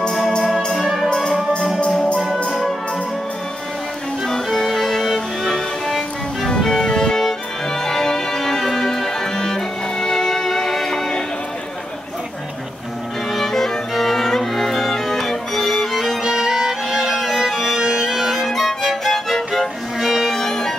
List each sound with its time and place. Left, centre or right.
0.7 s music: centre
4.5 s music: centre
13.5 s music: centre
16.3 s music: right
18.5 s violin: centre
18.8 s music: centre